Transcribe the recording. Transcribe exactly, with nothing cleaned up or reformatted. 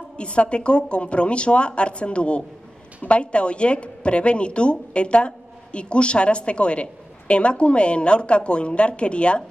Izateko konpromisoa hartzen dugu, baita horiek prebenitu eta ikusarazteko ere. Emakumeen aurkako indarkeria.